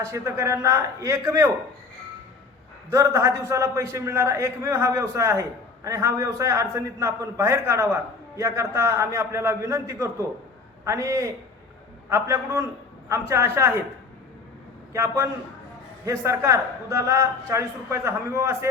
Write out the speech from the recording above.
शेतकऱ्यांना एकमेव दर 10 दिवसाला पैसे मिळणारा एकमेव हा व्यवसाय आहे आणि हा व्यवसाय अडचणीतनं आपण बाहेर काढावा याकरता आम्ही आपल्याला विनंती करतो. आणि आपल्याकडून आमच्या आशा आहेत की आपण हे सरकार दुधाला 40 रुपयाचा हमीभाव असेल.